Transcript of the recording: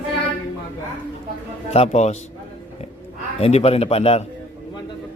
Tapos, hindi pa rin napaandar.